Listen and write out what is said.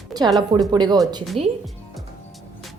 చాలా పొడి పొడిగా వచ్చింది.